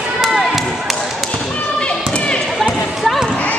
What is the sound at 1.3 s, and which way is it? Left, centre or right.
Basketball bounce, left.